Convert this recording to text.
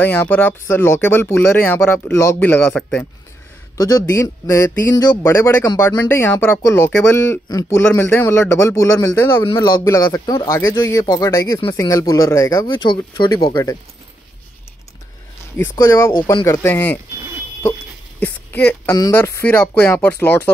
यहाँ पर आप लॉकेबल पुलर है, यहाँ पर आप लॉक भी लगा सकते हैं। तो जो तीन जो बड़े बड़े कंपार्टमेंट है, यहाँ पर आपको लॉकेबल पुलर मिलते हैं, मतलब डबल पुलर मिलते हैं, तो आप इनमें लॉक भी लगा सकते हैं। और आगे जो ये पॉकेट आएगी इसमें सिंगल पुलर रहेगा, क्योंकि छोटी पॉकेट है। इसको जब आप ओपन करते हैं तो इसके अंदर फिर आपको यहाँ पर स्लॉट्स।